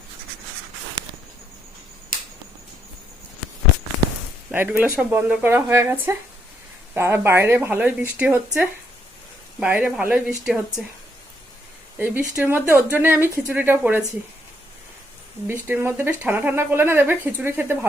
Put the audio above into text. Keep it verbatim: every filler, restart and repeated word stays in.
লাইটগুলো সব বন্ধ করা হয়ে গেছে। তার বাইরে ভালোই বৃষ্টি হচ্ছে, বাইরে ভালোই বৃষ্টি হচ্ছে। এই বৃষ্টির মধ্যে ওর জন্যই আমি খিচুড়িটাও করেছি। বৃষ্টির মধ্যে বেশ ঠান্ডা ঠান্ডা করলে না দেখবে খিচুড়ি খেতে ভালো।